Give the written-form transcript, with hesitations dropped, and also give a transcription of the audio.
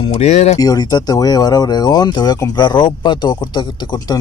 Muriera. Y ahorita te voy a llevar a Obregón, te voy a comprar ropa, te voy a cortar, te cortan.